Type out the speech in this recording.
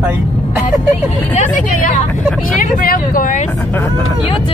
Ay. Yes, kaya. Siyempre, of course. You too.